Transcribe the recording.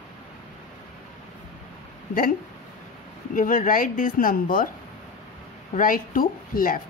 Then we will write this number right to left.